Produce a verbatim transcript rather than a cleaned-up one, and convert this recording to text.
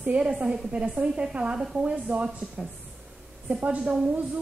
Ser essa recuperação intercalada com exóticas. Você pode dar um uso.